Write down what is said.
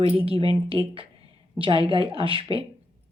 Give and take জায়গায় আসবে।